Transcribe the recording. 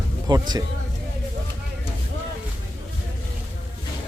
ভরছে।